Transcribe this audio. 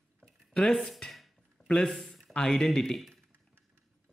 Trust plus identity.